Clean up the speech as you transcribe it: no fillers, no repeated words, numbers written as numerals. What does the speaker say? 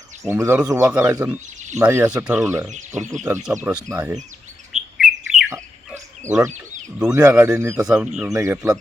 उमेदवारच उभा करायचा नाही असं ठरवलं तर तो त्यांचा प्रश्न आहे. उलट दोन्ही आघाडींनी तसा निर्णय घेतला.